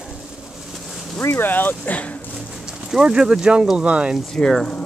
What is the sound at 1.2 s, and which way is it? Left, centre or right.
Speech, left.